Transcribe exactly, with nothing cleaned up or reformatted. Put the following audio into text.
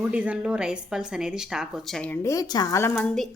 డిజైన్లో rice pearls అనేది stock వచ్చాయండి. చాలామంది.